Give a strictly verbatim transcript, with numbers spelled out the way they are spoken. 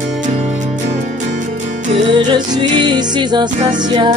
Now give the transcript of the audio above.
Que je suis si insatiable.